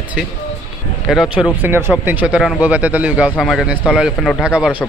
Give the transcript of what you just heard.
এটা হচ্ছে রূপসিঙ্গার shop, 393/43 Gausia market, নিচতলা, এলিফ্যান্ট রোড, ঢাকা 1200।